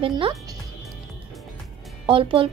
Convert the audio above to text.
না, অল্প অল্প।